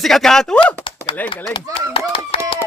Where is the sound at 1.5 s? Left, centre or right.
Left.